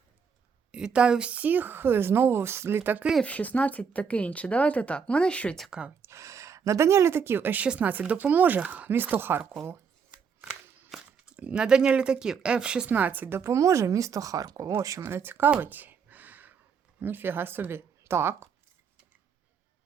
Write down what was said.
Вітаю всіх! Знову літаки F-16, таке інше. Давайте так. Мене що цікавить? Надання літаків F-16 допоможе місту Харкову. Надання літаків F-16 допоможе місту Харкову. Ось що мене цікавить. Ніфіга собі. Так.